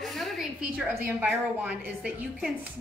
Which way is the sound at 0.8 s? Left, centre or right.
Right.